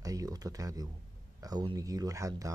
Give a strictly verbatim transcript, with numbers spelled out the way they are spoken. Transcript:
أي قطة تعجبه أو نجيله لحد.